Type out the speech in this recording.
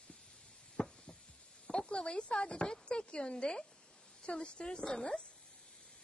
Oklavayı sadece tek yönde çalıştırırsanız.